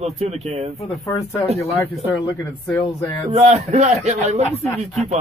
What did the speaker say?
Those tuna cans. For the first time in your life, you start looking at sales ads. Right. Like, let me see these coupons.